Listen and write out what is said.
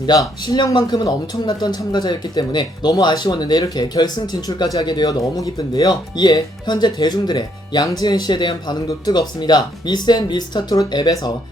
실력만큼은 엄청났던 참가자였기 때문에 너무 아쉬웠는데 이렇게 결승 진출까지 하게 되어 너무 기쁜데요. 이에 현재 대중들의 양지은 씨에 대한 반응도 뜨겁습니다. 미스 앤 미스터 트롯 앱에서